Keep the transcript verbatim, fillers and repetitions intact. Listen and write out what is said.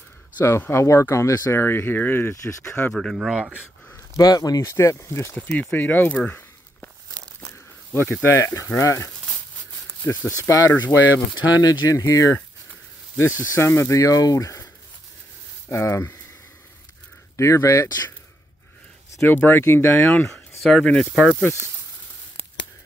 So I'll work on this area here. It is just covered in rocks. But when you step just a few feet over, look at that, right? Just a spider's web of tonnage in here. This is some of the old um, deer vetch, still breaking down, serving its purpose.